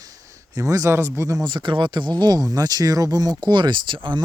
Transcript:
І ми зараз будемо закривати вологу, наче і робимо користь, а